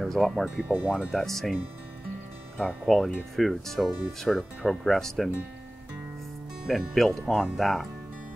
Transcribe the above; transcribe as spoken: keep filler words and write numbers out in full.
There was a lot more people wanted that same uh, quality of food, so we've sort of progressed and and built on that.